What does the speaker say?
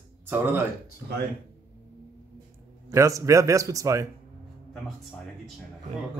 Zwei oder drei? Drei. Wer ist für zwei? Dann macht zwei, dann geht's schneller.